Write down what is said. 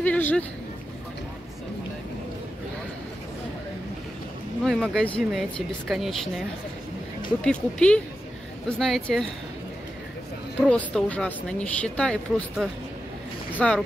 Лежит. Ну и магазины эти бесконечные. Купи, купи. Вы знаете, просто ужасно. Нищета и просто за руки.